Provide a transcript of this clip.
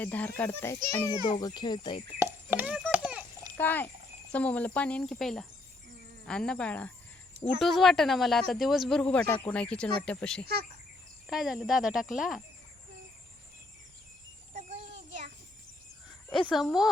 धार काढतायत आणि हे दोघं खेळतायत. काय समो, मला पाणी आणखी पहिला आण ना बाळा. उठूच वाटेना मला आता, दिवसभर उभा टाकू नाही किचन वाट्यापाशी. काय झालं? दादा टाकला. ए समो.